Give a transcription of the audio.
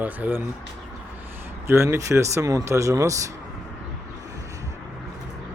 Eden güvenlik filesi montajımız.